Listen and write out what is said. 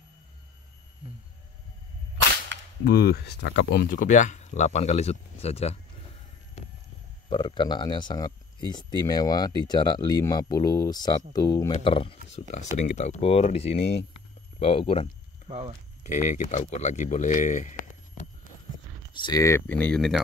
Cakep Om, cukup ya. 8 kali shoot saja. Perkenaannya sangat istimewa di jarak 51 meter. Sudah sering kita ukur di sini. Bawa ukuran. Bawa. Oke, kita ukur lagi boleh. Sip, ini unitnya.